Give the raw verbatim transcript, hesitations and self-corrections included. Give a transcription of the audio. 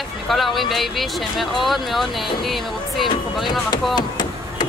מכל ההורים ב-A B שהם מאוד מאוד נהנים, מרוצים, מחוברים למקום.